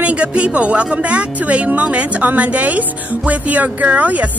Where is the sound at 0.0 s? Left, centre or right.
Centre.